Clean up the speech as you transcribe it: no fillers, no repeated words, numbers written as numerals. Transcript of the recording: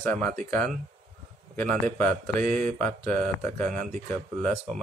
Saya matikan. Oke, nanti baterai pada tegangan 13,9.